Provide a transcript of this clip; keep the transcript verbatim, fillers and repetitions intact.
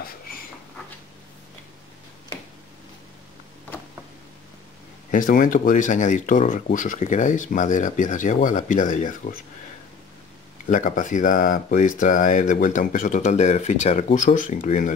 En este momento podréis añadir todos los recursos que queráis, madera, piezas y agua, a la pila de hallazgos. La capacidad, podéis traer de vuelta un peso total de ficha de recursos, incluyendo el